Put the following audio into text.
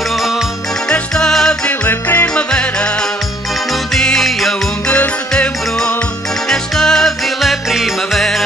Esta vila é primavera. No dia 1 de setembro, esta vila é primavera.